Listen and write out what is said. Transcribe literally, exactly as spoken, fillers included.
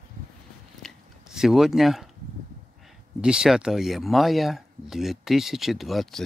Сегодня десятое мая две тысячи двадцать.